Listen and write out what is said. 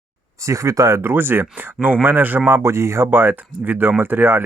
Всіх вітаю, друзі. Ну, в мене вже, мабуть, гігабайт відеоматеріалів.